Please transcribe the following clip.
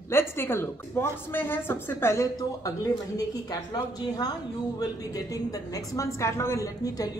Let's take a look. Box में है सबसे पहले तो अगले महीने की कैटलॉग। जी हाँ, you will be getting the next month's catalogue and let me tell you.